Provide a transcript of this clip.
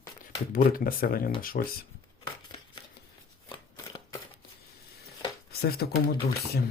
Підбурити населення на щось. Все в такому дусі.